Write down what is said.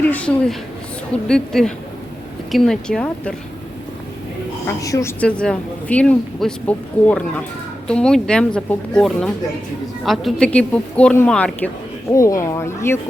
Вирішили сходити в кінотеатр. А що ж це за фільм без попкорна? Тому йдемо за попкорном. А тут такий попкорн-маркет. О, є.